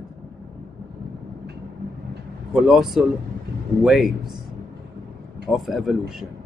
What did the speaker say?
Colossal waves of evolution.